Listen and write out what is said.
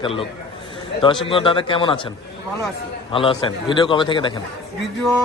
লোক। তো অসংখ্য দাদা, কেমন আছেন? ভালো আছি। ভালো আছেন। ভিডিও কবে থেকে দেখেন? ভিডিও।